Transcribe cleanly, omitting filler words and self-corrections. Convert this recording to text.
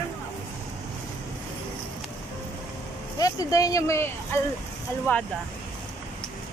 Kaya today niya may alwada.